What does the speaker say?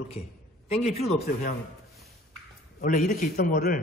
이렇게 당길 필요도 없어요. 그냥 원래 이렇게 있던 거를.